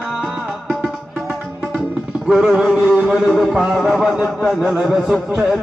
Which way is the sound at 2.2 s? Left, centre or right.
Centre.